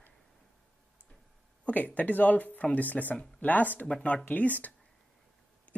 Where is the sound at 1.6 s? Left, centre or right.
Left.